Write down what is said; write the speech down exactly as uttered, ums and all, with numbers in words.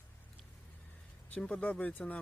Чим подобається нам.